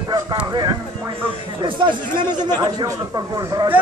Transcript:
15 سنة مازال ما.